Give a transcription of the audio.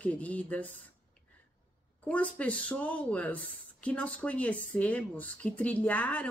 Queridas, com as pessoas que nós conhecemos, que trilharam.